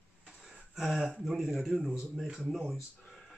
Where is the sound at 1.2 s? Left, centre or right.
Centre.